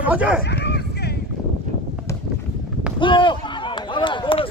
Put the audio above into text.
Hadi!